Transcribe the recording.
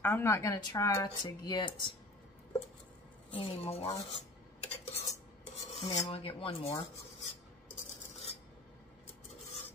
I'm not going to try to get any more. I mean, I'm going to get one more.